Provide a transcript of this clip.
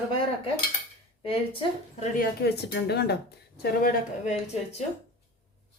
ചെറുപയറൊക്കെ വേവിച്ച് റെഡിയാക്കി വെച്ചിട്ടുണ്ട് കണ്ടോ. ചെറുപയറൊക്കെ വേവിച്ച് വെച്ചു.